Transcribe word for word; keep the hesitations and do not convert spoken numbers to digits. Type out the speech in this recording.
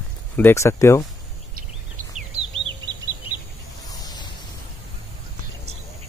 देख सकते हो।